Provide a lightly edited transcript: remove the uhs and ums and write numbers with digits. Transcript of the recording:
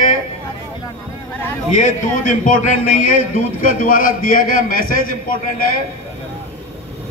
ये दूध इंपॉर्टेंट नहीं है, दूध का द्वारा दिया गया मैसेज इंपॉर्टेंट है।